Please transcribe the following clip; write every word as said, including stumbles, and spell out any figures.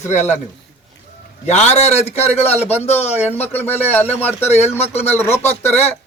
ಎಲ್ಲ ನೀವು ಯಾರ್ಯಾರ ಅಧಿಕಾರಿಗಳು ಅಲ್ಲಿ ಬಂದು ಹೆಣ್ಮಕ್ಳ ಮೇಲೆ ಹಲ್ಲೆ ಮಾಡ್ತಾರೆ, ಹೆಣ್ಮಕ್ಳ ಮೇಲೆ ರೋಪ್ ಹಾಕ್ತಾರೆ.